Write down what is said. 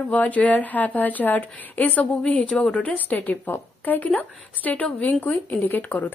Was, were, have, has, had ଏସବୁ ବି ହେଇଯିବ ଗୋଟେ ଗୋଟେ ଷ୍ଟେଟିଭ ଭର୍ବ, କାହିଁକି ନା ଷ୍ଟେଟ୍ ଅଫ୍ ବିଙ୍ଗକୁ ହିଁ ଇଣ୍ଡିକେଟ୍ କରୁଥାଏ।